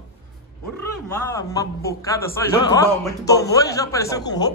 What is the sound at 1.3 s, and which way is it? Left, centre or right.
A man's voice, centre.